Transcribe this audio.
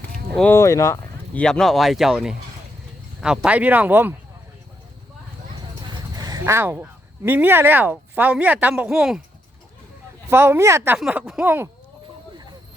โอ้ยเนาะเหยียบเนาะอ้อยเจ้านี่ เอาไปพี่น้องผม อ้าวมีเมียแล้วเฝ้าเมียตำบักฮวง เฝ้าเมียตำบักฮวง